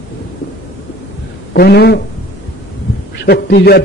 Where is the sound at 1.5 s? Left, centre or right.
Left.